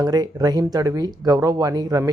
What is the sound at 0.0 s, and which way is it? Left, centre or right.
Speech, centre.